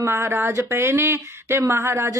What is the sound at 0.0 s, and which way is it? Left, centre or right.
Speech, right.